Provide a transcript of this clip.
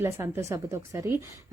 ఇలా సంతూర్ సబ్బుతో ఒకసారి.